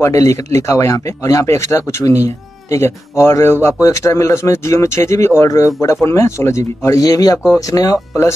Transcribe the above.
Per day लिखा हुआ है यहाँ पे, और यहाँ पे एक्स्ट्रा कुछ भी नहीं है, ठीक है। और आपको एक्स्ट्रा मिल रहा है उसमें जियो में 6 GB और वोडाफोन में 16 GB। और ये भी आपको स्नेह प्लस।